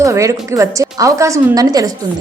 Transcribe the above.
వేడుకకి వచ్చే అవకాశం ఉందని తెలుస్తుంది.